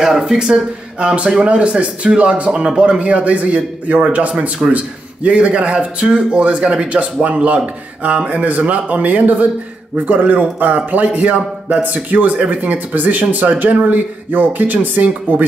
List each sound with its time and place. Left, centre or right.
0.0 s speech: centre
0.9 s a man's voice: right